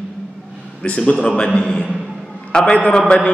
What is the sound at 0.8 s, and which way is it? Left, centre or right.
Mantra, left.